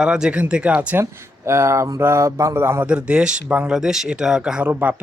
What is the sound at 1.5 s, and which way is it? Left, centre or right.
Speech, right.